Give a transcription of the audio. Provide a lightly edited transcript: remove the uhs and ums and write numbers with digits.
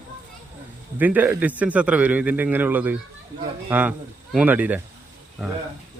ഇതിന്റെ ഡിസ്റ്റൻസ് എത്ര വരും ഇതിന്റെ ഇങ്ങനെയുള്ളത്? ആ, 3 അടിയില്ലേ? ആ.